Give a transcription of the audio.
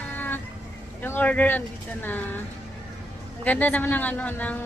Yung order andito na. Ang ganda naman ng ano ng